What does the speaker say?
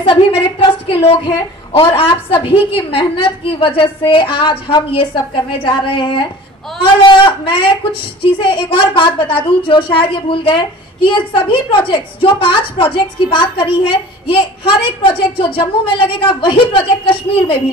सभी मेरे ट्रस्ट के लोग हैं और आप सभी की मेहनत की वजह से आज हम ये सब करने जा रहे हैं। और मैं कुछ चीजें एक और बात बता दूं जो शायद ये भूल गए कि ये सभी प्रोजेक्ट्स, जो 5 प्रोजेक्ट्स की बात करी है, ये हर एक प्रोजेक्ट जो जम्मू में लगेगा वही प्रोजेक्ट कश्मीर में भी।